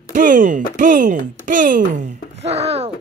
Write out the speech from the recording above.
Boom, boom, boom.